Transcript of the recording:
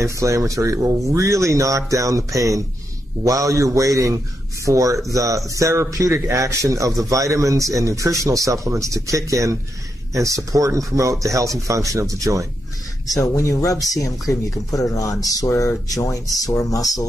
Anti-inflammatory. It will really knock down the pain while you're waiting for the therapeutic action of the vitamins and nutritional supplements to kick in and support and promote the healthy function of the joint. So when you rub CM cream, you can put it on sore joints, sore muscles.